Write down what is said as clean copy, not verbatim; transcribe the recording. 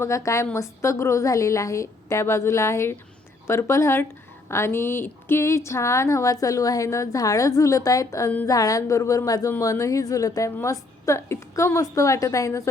बघा काय मस्त ग्रो झालेला आहे. त्या बाजूला आहे पर्पल हर्ट आणि इतकी छान हवा चालू आहे ना, झाडं झुलत आहेत आणि झाडांबरोबर माझं मनही झुलत आहे. मस्त, इतकं मस्त वाटत आहे ना.